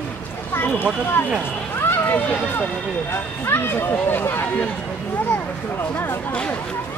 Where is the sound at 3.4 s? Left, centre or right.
Left.